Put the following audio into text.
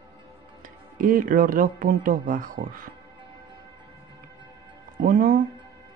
Y los dos puntos bajos, 1.